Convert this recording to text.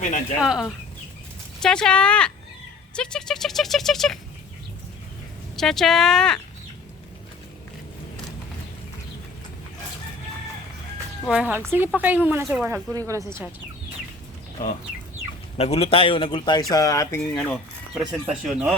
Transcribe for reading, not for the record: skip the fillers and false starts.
Nandyan? Oo. Chacha! Chick, chick, chick, chick, chick, chick, chick, chick. Chacha! Warhog. Sige, pakain mo muna si Warhog. Kunin ko na si Chacha. Oh. Nagulo tayo sa ating ano, presentasyon. Oh.